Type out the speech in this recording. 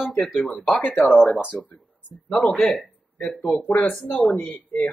関係というものに化けて現れますよということですね。なので、これは素直に、